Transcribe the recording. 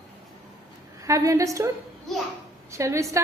Have you understood? Yeah. Shall we start?